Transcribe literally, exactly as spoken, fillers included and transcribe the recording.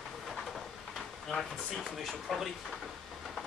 And I can see commercial property.